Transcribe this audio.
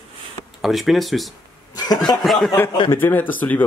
Aber die Spinne ist süß. Mit wem hättest du lieber